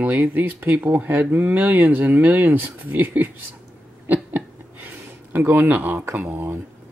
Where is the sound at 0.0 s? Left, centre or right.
Right.